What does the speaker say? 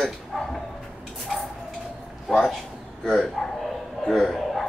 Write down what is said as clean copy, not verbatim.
Watch. Good. Good.